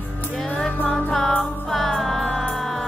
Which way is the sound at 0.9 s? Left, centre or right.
Centre.